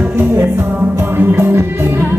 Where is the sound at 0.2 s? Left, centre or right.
Right.